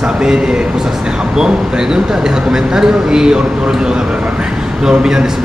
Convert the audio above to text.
Saber de cosas de Japón, pregunta, deja comentario y no olviden de.